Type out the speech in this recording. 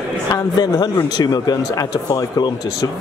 And then the 102mm guns out to 5 kilometers. So